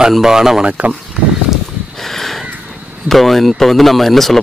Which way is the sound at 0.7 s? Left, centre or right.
Right.